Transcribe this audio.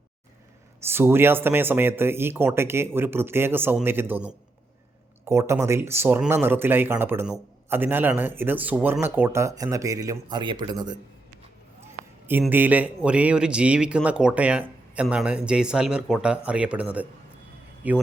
സൂര്യാസ്തമയ സമയത്ത് ഈ കോട്ടയ്ക്ക് ഒരു പ്രത്യേക സൗന്ദര്യം തോന്നും. കോട്ടമതിൽ സ്വർണ്ണ നിറത്തിലായി കാണപ്പെടുന്നു. അതിനാലാണ് ഇത് സുവർണ കോട്ട എന്ന പേരിലും അറിയപ്പെടുന്നത്. ഇന്ത്യയിലെ ഒരേയൊരു ജീവിക്കുന്ന കോട്ട എന്നാണ് ജയ്സാൽമീർ കോട്ട അറിയപ്പെടുന്നത്.